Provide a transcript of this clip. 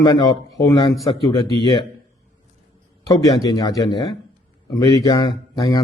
Of Homeland Security ရဲ့ထုတ်ပြန်ကြေညာချက်နဲ့ အမေရိကန်နိုင်ငံ